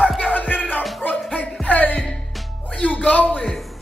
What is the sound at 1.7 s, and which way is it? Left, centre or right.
Music, left.